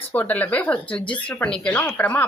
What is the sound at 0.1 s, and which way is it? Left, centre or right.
A woman's voice, left.